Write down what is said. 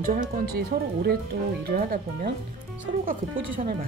할 건지 서로 오래 또 일을 하다 보면 서로가 그 포지션을.